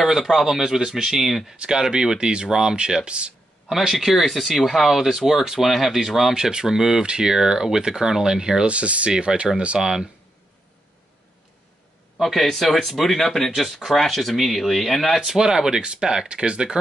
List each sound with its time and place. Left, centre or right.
0.2 s speech: centre
0.5 s speech: centre
3.1 s a sound: right
3.7 s speech: centre
8.6 s speech: right; by 10.0 s centre
12.2 s speech: centre
15.2 s speech: centre